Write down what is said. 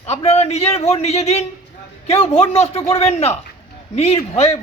আপনারা নিজের ভোট নিজে দিন, কেউ ভোট নষ্ট করবেন না, নির্ভয়ে।